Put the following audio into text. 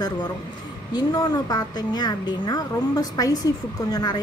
வரும். இன்னொன்று பார்த்தீங்க அப்படின்னா ரொம்ப ஸ்பைசி ஃபுட் கொஞ்சம் நிறைய.